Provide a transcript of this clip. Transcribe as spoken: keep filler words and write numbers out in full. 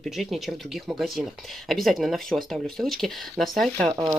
Бюджетнее, чем в других магазинах. Обязательно на все оставлю ссылочки на сайт.